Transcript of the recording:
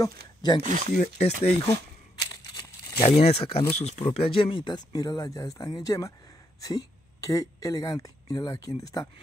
Ya inclusive este hijo ya viene sacando sus propias yemitas. Mírala, ya están en yema, ¿sí? Qué elegante. Mírala aquí donde está.